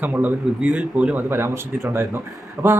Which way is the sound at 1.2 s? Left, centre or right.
Right.